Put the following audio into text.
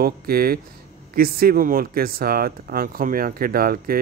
कि किसी भी मुल्क के साथ आंखों में आंखें डाल के।